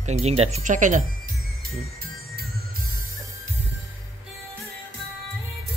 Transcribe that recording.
Cần zin đẹp xuất sắc cả nha.